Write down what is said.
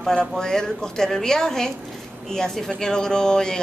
Para poder costear el viaje, y así fue que logró llegar.